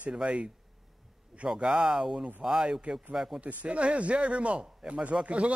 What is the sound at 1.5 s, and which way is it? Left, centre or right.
Speech, centre.